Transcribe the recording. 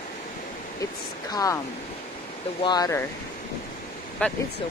It's calm, the water, but it's